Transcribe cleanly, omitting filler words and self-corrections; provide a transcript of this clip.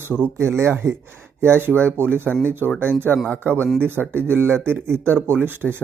सुरू केले आहे. याशिवाय पोलिसांनी चोरट्यांच्या नाकाबंदीसाठी जिल्ह्यातील इतर पोलीस स्टेशन.